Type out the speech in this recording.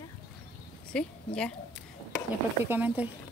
Sí, ya. Ya prácticamente.